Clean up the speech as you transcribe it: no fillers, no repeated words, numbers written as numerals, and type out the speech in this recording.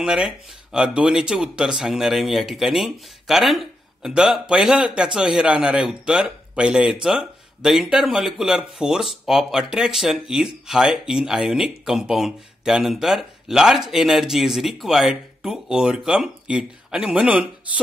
सांगणार आहे, दोन्हीचे उत्तर सांगणार आहे मी या ठिकाणी. कारण पहिलं त्याचं हे राहणार आहे उत्तर पहिल्या याचं, the intermolecular force of attraction is high in ionic compound. त्यानंतर large energy is required to overcome it. आणि म्हणून.